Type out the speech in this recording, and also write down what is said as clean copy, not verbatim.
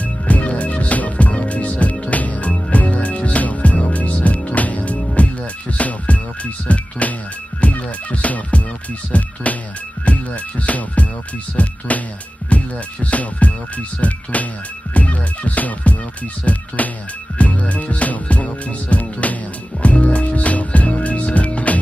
Relax yourself, girl, please settle down. Relax yourself, girl, please settle down. Relax yourself, girl, please settle down. Relax yourself, girl, please settle down. Relax yourself, girl, please settle down. Relax yourself, girl, please settle down. Relax yourself, girl, please settle down. Relax yourself, girl, please settle down. Relax yourself, girl, please settle down.